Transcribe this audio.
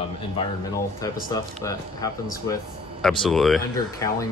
Environmental type of stuff that happens with absolutely under cowling.